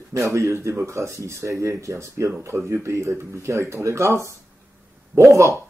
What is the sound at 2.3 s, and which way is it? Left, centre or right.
Speech, right.